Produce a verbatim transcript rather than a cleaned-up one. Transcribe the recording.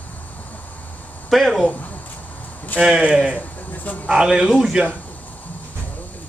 Pero, eh, aleluya.